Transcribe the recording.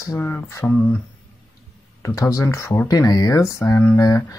From 2014, I guess, and